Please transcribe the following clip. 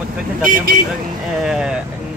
Bothrek khe jate bothrek.